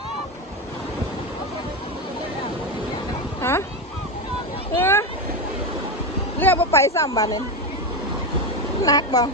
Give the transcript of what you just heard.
ฮะ เออ เรือบ่ไปซ้ำบาดนี้ หนักบ่